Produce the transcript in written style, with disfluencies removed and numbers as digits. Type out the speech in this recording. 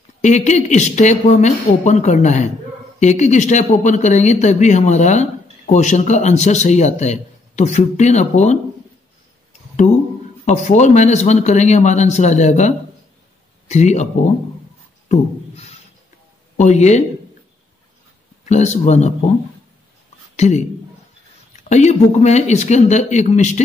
एक एक स्टेप हमें ओपन करना है, एक एक स्टेप ओपन करेंगे तभी हमारा क्वेश्चन का आंसर सही आता है। तो 15/2 और 4 माइनस 1 करेंगे, हमारा आंसर आ जाएगा 3/2 और ये प्लस 1/3। और ये बुक में इसके अंदर एक मिस्टेक।